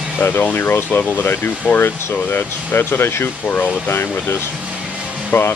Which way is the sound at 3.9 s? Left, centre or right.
Left.